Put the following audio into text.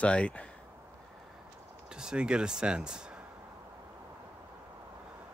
Site, just so you get a sense.